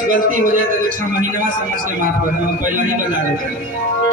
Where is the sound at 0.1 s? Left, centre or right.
Right.